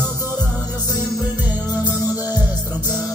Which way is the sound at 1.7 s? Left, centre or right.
Right.